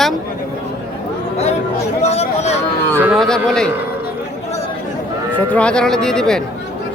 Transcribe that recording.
16,000 বলে, 17,000 হলে দিয়ে দিবেন।